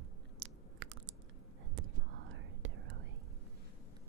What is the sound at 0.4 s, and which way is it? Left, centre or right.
Chewing, right.